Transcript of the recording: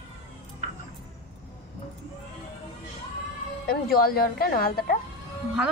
জল জল কেন আলতাটা? ভালো।